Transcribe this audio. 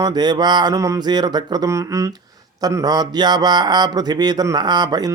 देवा अनुमंसीरथक्रतुं तन्नो द्यावा पृथिवी तन्न आप।